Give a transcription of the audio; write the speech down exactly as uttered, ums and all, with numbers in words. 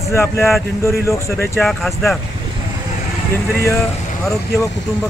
आज आपल्या दिंडोरी लोकसभेच्या खासदार, केंद्रीय आरोग्य व कुटुंब.